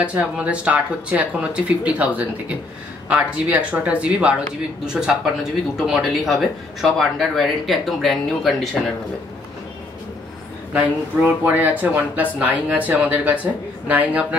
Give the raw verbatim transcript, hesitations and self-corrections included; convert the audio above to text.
কাছে আমাদের স্টার্ট হচ্ছে এখন হচ্ছে ফিফটি থাউজেন্ড থেকে। আট জিবি একশো আঠাশ জিবি, বারো জিবি দুশো ছাপ্পান্ন জিবি, দুটো মডেলই হবে, সব আন্ডার ওয়ারেন্টি, একদম ব্র্যান্ড নিউ কন্ডিশনের হবে। নাইন প্রোর পরে আছে one plus nine আছে আমাদের কাছে। নাইন আপনার।